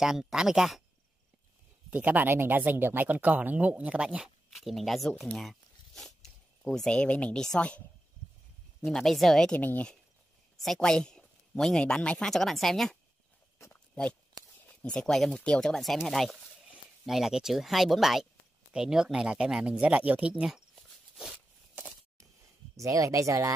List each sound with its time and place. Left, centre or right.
0.0 s speech: centre
1.9 s speech: right
4.5 s speech: centre
8.8 s speech: centre
9.5 s speech: left
10.6 s speech: centre
13.7 s oink: centre
14.9 s speech: centre
22.8 s speech: right